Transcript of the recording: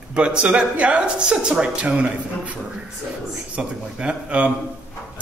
But so that, yeah, it sets the right tone, I think, for something like that.